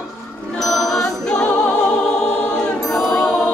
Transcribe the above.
На здоров'я.